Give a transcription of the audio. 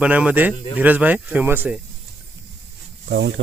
बनायमध्ये Dhirajbhai famous आहे. पाहून.